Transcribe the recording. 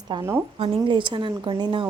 Morning లేచాను అనుకోండి, నా.